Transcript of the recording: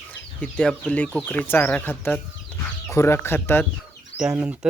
इथे आपले कोकरे चारा खातात, खुराक खातात. त्यानंतर.